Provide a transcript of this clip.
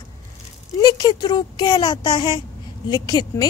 लिखित रूप कहलाता है। लिखित में।